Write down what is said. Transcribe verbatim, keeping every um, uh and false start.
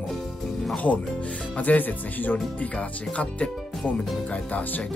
まあ、ホーム、まあ、前節ね、非常にいい形で勝って、ホームで迎えた試合。